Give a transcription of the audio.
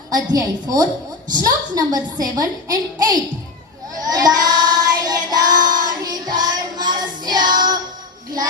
અધ્યાય 4, શ્લોક number 7 and 8. યદા યદા હિ ધર્મસ્ય.